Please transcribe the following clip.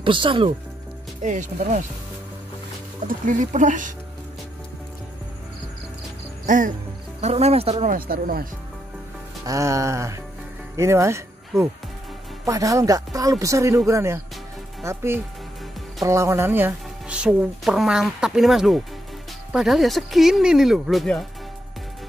Besar loh. Sebentar Mas. Aduh, kelilipan Mas. Taruh Mas, taruh Mas, taruh Mas. Ah, ini Mas. Loh, padahal nggak terlalu besar ini ukurannya, tapi perlawanannya super mantap ini Mas loh. Padahal ya segini nih loh belutnya.